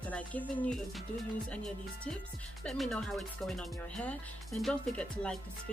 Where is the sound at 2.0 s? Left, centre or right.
Centre.